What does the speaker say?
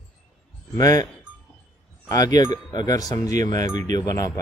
मैं आगे अगर समझिए मैं वीडियो बना पाया।